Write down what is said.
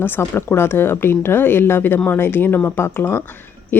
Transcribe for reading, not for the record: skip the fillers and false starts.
சாப்பிடக்கூடாது அப்படின்ற எல்லா விதமான இதையும் நம்ம பார்க்கலாம்.